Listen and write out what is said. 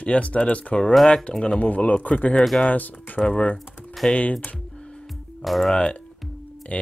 Yes, that is correct. I'm gonna move a little quicker here, guys. Trevor Page. All right.